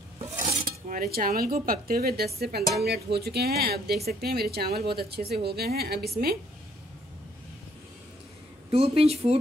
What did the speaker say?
हमारे चावल को पकते हुए 10 से 15 मिनट हो चुके हैं। अब देख सकते हैं मेरे चावल बहुत अच्छे से हो गए हैं। अब इसमें 2 पिंच फूड।